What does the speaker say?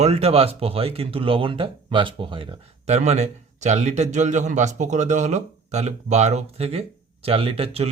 জলটা বাষ্প হয় কিন্তু লবণটা বাষ্প হয় না। তার মানে 4 লিটার জল যখন বাষ্প করে দেওয়া হলো, তাহলে 12 থেকে 4 লিটার চলে।